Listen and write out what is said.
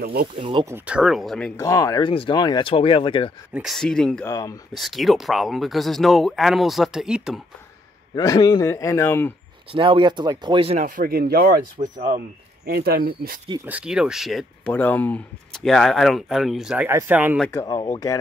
And local turtles. I mean, gone. Everything's gone. That's why we have like an exceeding mosquito problem, because there's no animals left to eat them. You know what I mean? And so now we have to like poison our friggin' yards with anti-mosquito shit. But yeah, I don't use that. I found like a organic.